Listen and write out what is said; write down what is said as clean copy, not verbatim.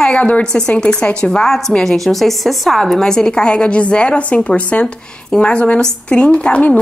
Carregador de 67 watts, minha gente, não sei se você sabe, mas ele carrega de 0 a 100% em mais ou menos 30 minutos.